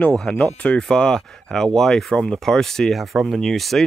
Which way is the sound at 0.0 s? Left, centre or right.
Centre.